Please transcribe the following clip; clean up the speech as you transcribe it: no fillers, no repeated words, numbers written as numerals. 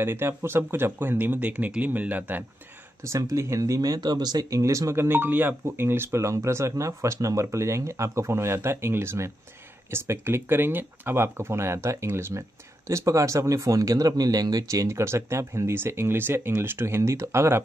देते हैं, आपको सब कुछ आपको हिंदी में देखने के लिए मिल जाता है। तो सिंपली हिंदी में है, तो अब इसे इंग्लिश में करने के लिए आपको इंग्लिश पर लॉन्ग प्रेस रखना है, फर्स्ट नंबर पर ले जाएंगे, आपका फ़ोन हो जाता है इंग्लिश में। इस पर क्लिक करेंगे, अब आपका फ़ोन आ जाता है इंग्लिश में। तो इस प्रकार से अपने फ़ोन के अंदर अपनी लैंग्वेज चेंज कर सकते हैं आप, हिंदी से इंग्लिश या इंग्लिश टू हिंदी। तो अगर आप